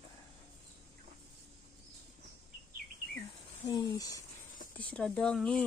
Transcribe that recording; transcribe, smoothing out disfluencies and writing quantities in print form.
Eish, diserodongi.